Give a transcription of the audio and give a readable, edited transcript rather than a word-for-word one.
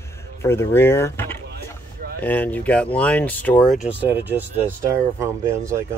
for the rear. And you've got line storage instead of just the styrofoam bins like